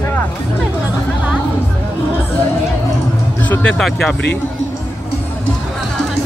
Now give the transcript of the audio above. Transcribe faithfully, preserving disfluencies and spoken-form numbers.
Deixa eu tentar aqui abrir.